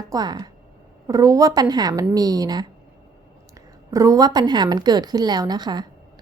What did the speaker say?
กว่า รู้ว่าปัญหามันมีนะ รู้ว่าปัญหามันเกิดขึ้นแล้วนะคะ